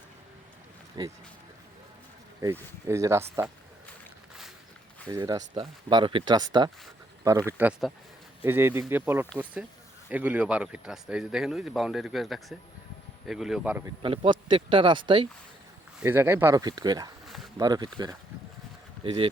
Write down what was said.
এই যে এই যে এই যে রাস্তা, এই যে রাস্তা 12 ফিট রাস্তা, 12 ফিট রাস্তা। এই যে এই দিক দিয়ে প্লট করছে, এগুলিও 12 ফিট রাস্তা। এই যে দেখেন ওই যে বাউন্ডারি করে রাখছে, এগুলিও 12 ফিট। মানে প্রত্যেকটা রাস্তাই এই জায়গায় 12 ফিট কইরা, 12 ফিট কইরা। এই যে।